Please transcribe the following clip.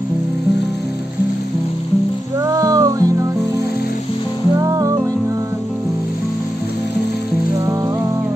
Drawing on you, drawing on you, drawing.